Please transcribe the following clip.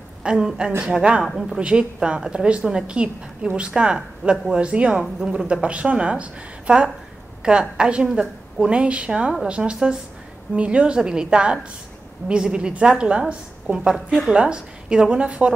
Engegar un projecte a través d'un equip i buscar la cohesió d'un grup de persones fa que hàgim de conèixer les nostres millors habilitats, visibilitzar-les, compartir-les i d'alguna forma.